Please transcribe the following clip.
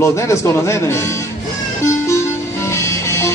Los nenes con los nenes.